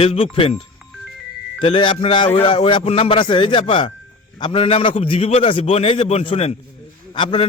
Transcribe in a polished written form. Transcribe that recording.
Facebook friend. তাহলে আপনারা ওই আপুর নাম্বার আছে? এই যে আপা, আপনার আমরা খুব বিপদ আছি বোন, এই যে বোন শুনেন, আপনার।